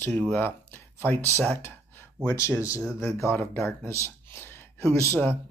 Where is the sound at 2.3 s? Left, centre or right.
Left.